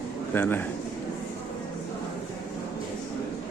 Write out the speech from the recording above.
Yəni.